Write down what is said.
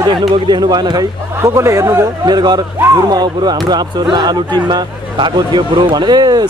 देख्नुभयो कि देख्नु भएन खै? को कोले हेर्नुभयो? मेरो घर झुरमा हो ब्रो, हाम्रो आँपचौरमा आलु टिममा भएको थियो ब्रो भने। ए।